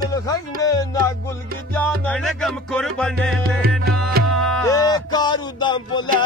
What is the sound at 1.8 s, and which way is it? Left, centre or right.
Music, centre.